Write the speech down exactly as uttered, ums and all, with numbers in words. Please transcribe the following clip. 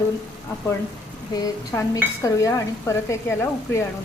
आपण हे छान मिक्स करूया आणि परत एक याला उकळी आणू.